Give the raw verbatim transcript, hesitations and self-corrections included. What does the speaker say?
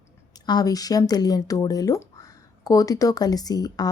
ఆ విషయం తెలియని తోడేలు కోతితో కలిసి ఆ.